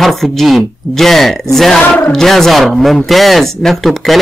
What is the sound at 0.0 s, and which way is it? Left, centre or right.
Speech, centre.